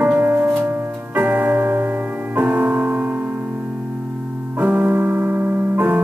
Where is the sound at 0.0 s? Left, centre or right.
Right.